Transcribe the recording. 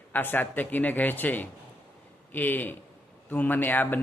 આ સાત્યકીને કહે છે કે તું મને આ બંને.